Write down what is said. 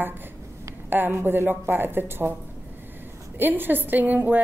With a lock bar at the top. Interesting.